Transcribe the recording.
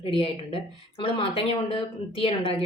Ready ആയിട്ടുണ്ട്. നമ്മൾ മത്തങ്ങ കൊണ്ട് തീയലുണ്ടാക്കി.